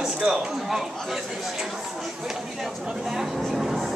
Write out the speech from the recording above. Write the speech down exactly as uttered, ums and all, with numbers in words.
Let's go.